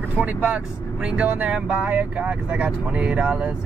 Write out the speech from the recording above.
For 20 bucks when you can go in there and buy a car, because I got $20.